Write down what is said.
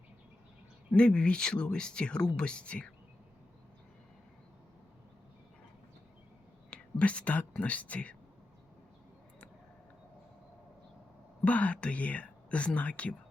Неввічливості, грубості, безтактності. Багато є знаків.